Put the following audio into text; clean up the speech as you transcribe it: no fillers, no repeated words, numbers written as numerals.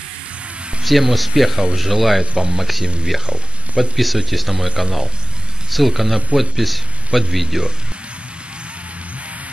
Всем успехов желает вам Максим Вехов. Подписывайтесь на мой канал. Ссылка на подпись под видео.